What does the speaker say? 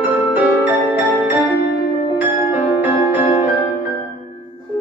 (no speech)